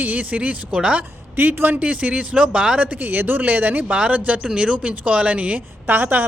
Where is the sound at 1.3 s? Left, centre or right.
Right.